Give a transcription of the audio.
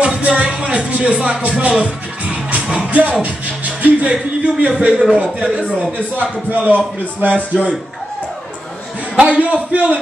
Fury, I'm gonna do this acapella. Yo, DJ, can you do me a favor? Let's end this acapella off of this last joint. How y'all feeling?